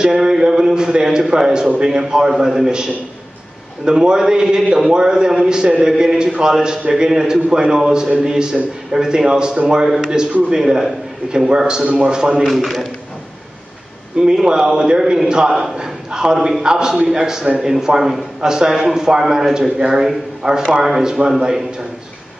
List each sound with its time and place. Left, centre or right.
0.0 s a man's voice: centre
12.4 s a man's voice: centre
14.4 s a man's voice: centre